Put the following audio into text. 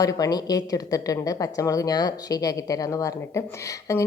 ഒരു പണി ഏറ്റെടുത്തിട്ടുണ്ട്. പച്ചമുളക് ഞാൻ ശരിയാക്കി തരാമെന്ന് പറഞ്ഞിട്ട്. അങ്ങനെ.